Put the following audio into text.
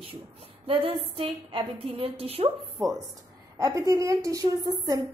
Let us take epithelial tissue first. Epithelial tissue is the simplest.